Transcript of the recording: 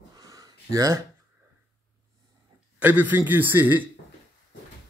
Yeah? Everything you see.